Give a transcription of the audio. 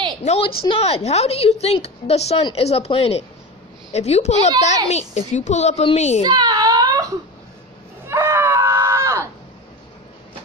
No, it's not. How do you think the sun is a planet? If you pull up that meme, if you pull up a meme. So. Ah!